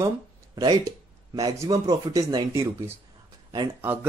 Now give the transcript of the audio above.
Right, maximum profit is 90 rupees. And